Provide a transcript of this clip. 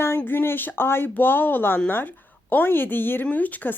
Güneş, Ay, Boğa olanlar 17-23 Kasım.